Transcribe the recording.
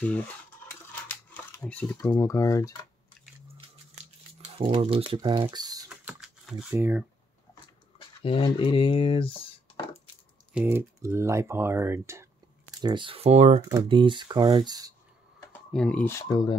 See it. I see the promo card. 4 booster packs right there. And it is a Liepard. There's 4 of these cards in each build.